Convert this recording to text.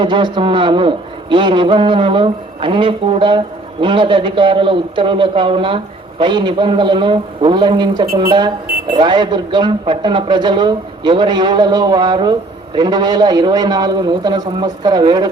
తెలియజేస్తున్నాము. ఈ నిబంధనలు అన్ని కూడా ఉన్నతాధికారుల ఉత్తర్వులు కావున పై నిబంధనలను ఉల్లంఘించకుండా రాయదుర్గం పట్టణ ప్రజలు ఎవరి ఇళ్లలో వారు 2024 నూతన సంవత్సర వేడుక.